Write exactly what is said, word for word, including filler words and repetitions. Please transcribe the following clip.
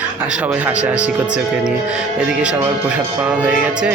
আর সবাই হাসাহাসি করছে ওকে নিয়ে। এদিকে সবার প্রসাদ পাওয়া হয়ে গেছে।